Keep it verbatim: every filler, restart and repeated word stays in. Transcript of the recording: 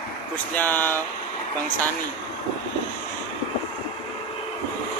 Busnya Bang Sani.